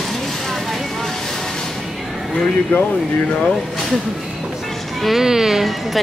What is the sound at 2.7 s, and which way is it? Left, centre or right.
Speech, left.